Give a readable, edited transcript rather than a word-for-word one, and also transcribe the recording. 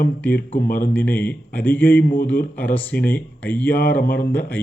தீர்க்கும் மருந்தினை அதிகை மூதூர் அரசினை ஐயாறமர்ந்த.